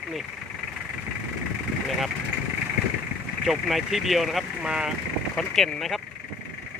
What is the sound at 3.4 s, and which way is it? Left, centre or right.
Speech, centre.